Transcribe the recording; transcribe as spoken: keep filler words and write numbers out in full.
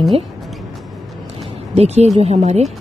देखिए जो हमारे।